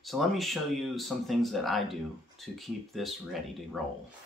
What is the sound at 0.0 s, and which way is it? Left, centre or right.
Speech, centre.